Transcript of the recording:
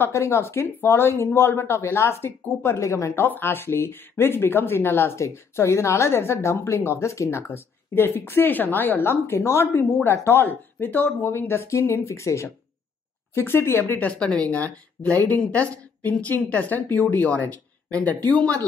Puckering of skin following involvement of elastic Cooper ligament of Ashley, which becomes inelastic. So இதனால there is a dimpling of the skin occurs. இதே fixation, your lump cannot be moved at all without moving the skin in fixation. Fixity எப்படி test பண்ணுவீங்க? Gliding test, pinching test and peau d'orange. When the tumor